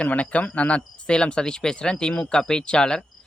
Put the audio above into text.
வணக்கம். நான் தான் சேலம் சதீஷ் பேசுகிறேன், திமுக பேச்சாளர்.